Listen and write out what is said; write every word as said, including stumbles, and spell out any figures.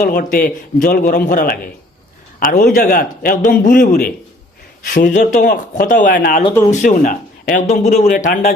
করতে জল গরম করা লাগে। আর ওই জায়গাত একদম বুড়ে বুড়ে, সূর্যর তো কথা হয় না, আলো তো উঠছেও না, একদম বুড়ে বুড়ে ঠান্ডা।